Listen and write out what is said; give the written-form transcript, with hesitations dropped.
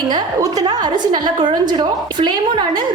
ஊத்துனா அரிசி நல்லா குழஞ்சிடும். ஃப்ளேமும் நான்